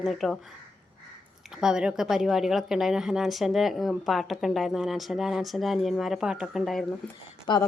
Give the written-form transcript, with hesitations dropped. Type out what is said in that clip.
കേട്ടോ. അപ്പോൾ അവരൊക്കെ പരിപാടികളൊക്കെ ഉണ്ടായിരുന്നു. ഹനാൻഷന്റെ പാട്ടൊക്കെ ഉണ്ടായിരുന്നു. ഹനാൻഷന്റെ അനിയന്മാരെ പാട്ടൊക്കെ ഉണ്ടായിരുന്നു. അപ്പോൾ.